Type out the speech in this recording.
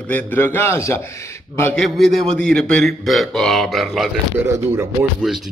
Dentro casa, ma che vi devo dire per la temperatura? Mo in questi